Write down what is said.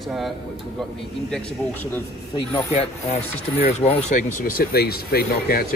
We've got the indexable sort of feed knockout system there as well, so you can sort of set these feed knockouts.